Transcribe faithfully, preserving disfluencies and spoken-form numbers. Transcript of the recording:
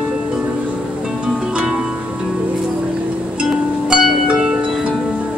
(no speech)